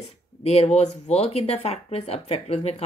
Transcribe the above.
There was work in the factories, अब factories में।